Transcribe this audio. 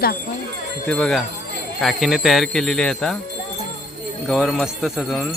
इथे बघा, काकीने तयार केलेली आहे आता गवर मस्त सजवून.